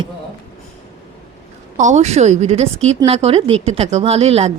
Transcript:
অবশ্যই ভিডিওটা স্কিপ না করে দেখতে থাকো, ভালোই লাগবে।